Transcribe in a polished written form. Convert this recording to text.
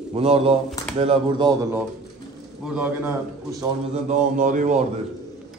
Bunlar da böyle buradadırlar. Burada yine kuşlarımızın devamları vardır.